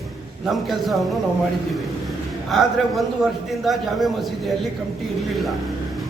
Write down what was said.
ನಮ್ಮ ಕೆಲಸವನ್ನು ನಾವು ಮಾಡಿದ್ದೀವಿ. ಆದರೆ ಒಂದು ವರ್ಷದಿಂದ ಜಾಮೆ ಮಸೀದಿಯಲ್ಲಿ ಕಮಿಟಿ ಇರಲಿಲ್ಲ.